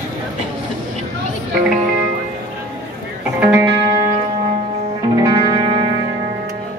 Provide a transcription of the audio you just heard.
(no speech)